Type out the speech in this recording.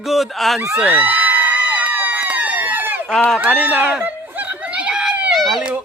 Good answer. Kanina.